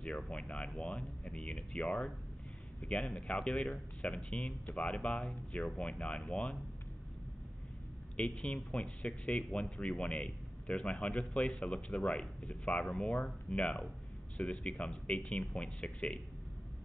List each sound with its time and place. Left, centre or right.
0.3 s a man's voice: centre
8.2 s a man's voice: centre